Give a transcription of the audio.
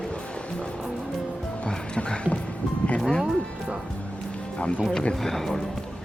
아, 잠깐. 해는 남동쪽에서 뜨는 걸로.